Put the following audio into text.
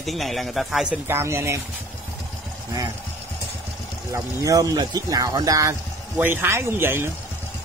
Tiếng này là người ta thay sinh cam nha anh em. Nè, lòng nhôm là chiếc nào Honda quay Thái cũng vậy nữa.